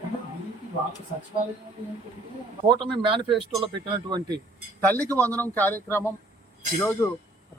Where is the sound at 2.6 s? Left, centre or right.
Centre.